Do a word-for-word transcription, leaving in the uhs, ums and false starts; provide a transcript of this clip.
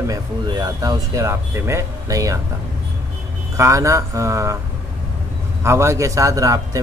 महफूज हो जाता है, उसके राब्ते में नहीं आता। खाना आ, हवा के साथ राब्ते।